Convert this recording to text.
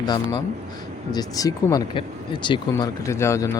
দাম্মাম যে চিকু মার্কেট, এই চিকু মার্কেটে যাওয়ার জন্য।